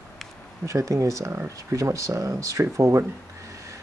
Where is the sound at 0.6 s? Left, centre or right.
Right.